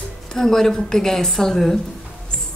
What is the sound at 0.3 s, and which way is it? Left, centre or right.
A woman's voice, centre.